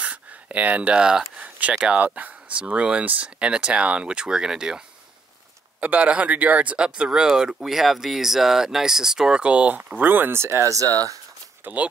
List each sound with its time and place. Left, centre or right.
0.0 s speech: centre; by 10.7 s right
11.6 s speech: right